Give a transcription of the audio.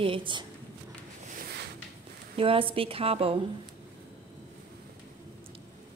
It. USB cable.